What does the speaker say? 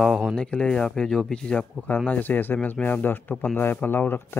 होने के लिए या फिर जो भी चीज़ आपको करना है, जैसे SMS में आप 10 to 15 app allow रखते।